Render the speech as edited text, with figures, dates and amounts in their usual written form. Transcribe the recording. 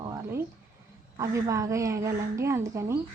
అవి బాగా వేగాలండి. అందుకని.